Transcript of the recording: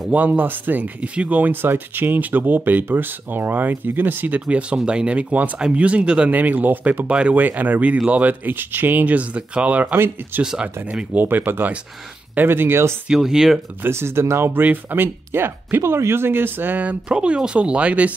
One last thing, if you go inside to change the wallpapers, all right, you're gonna see that we have some dynamic ones. I'm using the dynamic Lovepaper, by the way, and I really love it. It changes the color. I mean, it's just a dynamic wallpaper, guys. Everything else still here. This is the now brief. I mean, yeah, people are using this and probably also like this.